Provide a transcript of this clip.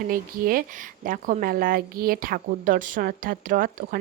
গিয়ে দেখো মেলায় গিয়ে ঠাকুর দর্শন অর্থাৎ রথ ওখানে।